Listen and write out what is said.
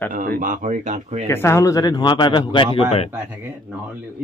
বাঁহ খৰি, কাঠ খৰি। কেঁচা হ'লেও যাতে ধোঁৱা পাই পাই শুকাই থাকিব পাৰে। শুকাই থাকে, নহ'লে।